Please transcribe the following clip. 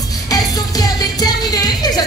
Elles sont fières, déterminées.